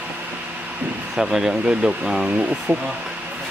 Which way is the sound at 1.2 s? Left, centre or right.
Centre.